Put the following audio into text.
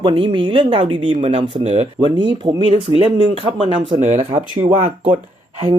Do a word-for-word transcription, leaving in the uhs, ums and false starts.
วันนี้มีเรื่องราวดีๆ มานำเสนอ วันนี้ผมมีหนังสือเล่มหนึ่งครับมานำเสนอนะครับ ชื่อว่ากฎแห่ง